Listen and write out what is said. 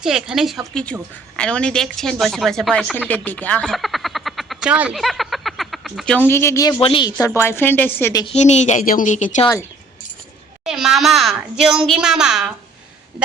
এখানেই সব কিছু, আর উনি দেখছেন বসে বসে বয়ফ্রেন্ডের দিকে। আহা, চল জঙ্গিকে গিয়ে বলি তোর বয়ফ্রেন্ড এসছে, দেখিয়ে নিয়ে যাই জঙ্গিকে, চল। মামা, জঙ্গি মামা।